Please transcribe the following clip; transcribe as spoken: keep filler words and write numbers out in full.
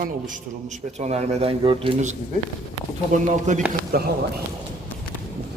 Oluşturulmuş betonarmeden gördüğünüz gibi. Bu tabanın altında bir kat daha var.